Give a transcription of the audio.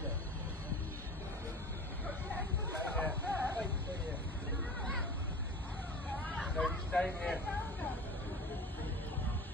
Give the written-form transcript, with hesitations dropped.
Stay here.